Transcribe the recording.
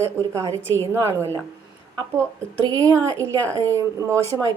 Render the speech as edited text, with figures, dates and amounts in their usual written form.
ഒരു കാര്യം ചെയ്യുന്ന ആളുമല്ല. അപ്പോൾ ഇത്രയും ഇല്ല മോശമായിട്ട്.